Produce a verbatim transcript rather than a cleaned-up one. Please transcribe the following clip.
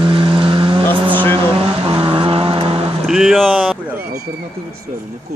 A z trzyną. Ja. Alternatywy cztery, no.